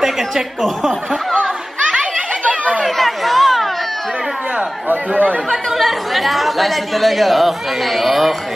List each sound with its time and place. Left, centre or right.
2.4 s chatter: right
2.8 s a sound: centre
4.8 s speech: right
5.8 s speech: centre